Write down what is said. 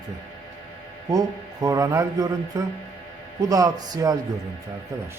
Bu koronal görüntü, bu da aksiyel görüntü arkadaşlar.